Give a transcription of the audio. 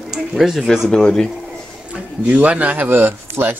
Where's your visibility? Do I not have a flash?